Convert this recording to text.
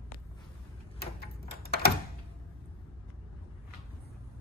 (no speech)